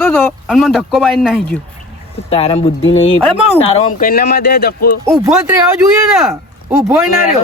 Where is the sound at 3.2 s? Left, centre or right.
Centre.